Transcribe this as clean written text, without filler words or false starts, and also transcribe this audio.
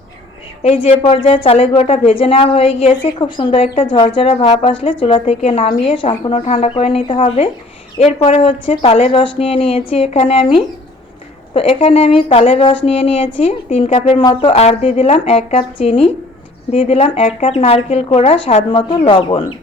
এই যে পর্যায়ে চালের গুঁড়োটা ভেজে নেওয়া হয়ে গিয়েছে। খুব সুন্দর একটা ঝরঝরা ভাব আসলে চুলা থেকে নামিয়ে সম্পূর্ণ ঠান্ডা করে নিতে হবে। এরপরে হচ্ছে তালের রস নিয়ে নিয়েছি এখানে আমি। তো এখানে আমি তালের রস নিয়ে নিয়েছি 3 কাপের মতো, আর দিয়ে দিলাম 1 কাপ চিনি, দিয়ে দিলাম 1 কাপ নারকেল কোড়া, স্বাদ মতো লবণ।